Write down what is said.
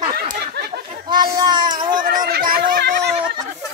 Hala, amo ko na regalo mo.